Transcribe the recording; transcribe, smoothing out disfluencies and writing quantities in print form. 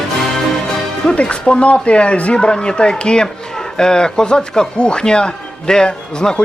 Тут експонати зібрані такі, козацька кухня, де знаходиться.